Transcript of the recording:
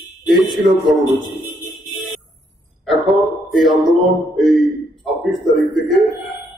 এই ছিল কর্মসূচি। এখন এই আন্দোলন এই 26 তারিখ থেকে।